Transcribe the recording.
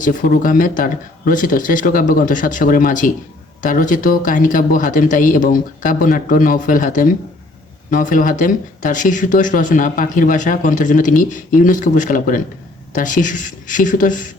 ফররুখ আহমেদ। তার রচিত শ্রেষ্ঠ কাব্যগ্রন্থ সাত সাগরের মাঝি। তার রচিত কাহিনী কাব্য হাতেম তাই এবং কাব্যনাট্য নওফেল হাতেম। তার শিশুতোষ রচনা পাখির বাসা গ্রন্থের জন্য তিনি ইউনেস্কো পুরস্কার লাভ করেন। তার শিশুতোষ।